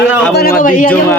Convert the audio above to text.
Among mga video nga.